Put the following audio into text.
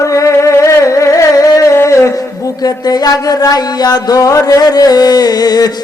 রে, বুকেতে আগরাইয়া ধরে রে।